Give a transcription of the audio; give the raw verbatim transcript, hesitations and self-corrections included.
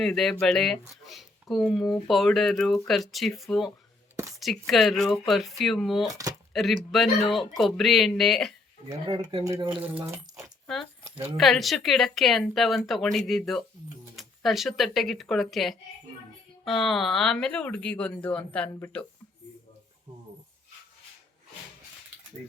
ಇದೆ ಬಳೆ, ಕೂಮು, powder, kerchief, sticker, perfume, ribbon, ಕೊಬ್ಬರಿ ಎಣ್ಣೆ. ಎರಡು ಕಂಡಿ ತಗೊಂಡಿದ್ರಲ್ಲ? ಹಾ? ಕಳ್ಶಕ್ಕಿಡಕ್ಕೆ ಅಂತ ಒಂದ್ ತಗೊಂಡಿದ್ದಿದ್ದು, ಕಳ್ಶದ ತಟ್ಟೆಗೆ ಇಟ್ಕೊಳಕ್ಕೆ. ಹಾ, ಆಮೇಲೆ ಹುಡ್ಗಿಗೊಂದು ಅಂತ ಅನ್ಬಿಟ್ಟು. ಹ್ಮ್.